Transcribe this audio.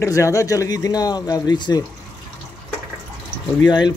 ज़्यादा चल गई थी ना एवरेज से, अभी ऑयल।